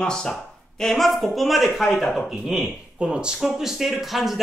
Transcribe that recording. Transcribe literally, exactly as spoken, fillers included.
ました。えー、まずここまで書いたときに、この遅刻している感じ。